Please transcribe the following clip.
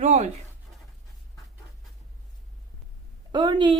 Rol. Örneğin.